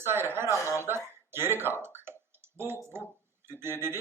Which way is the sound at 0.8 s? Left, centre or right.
Right.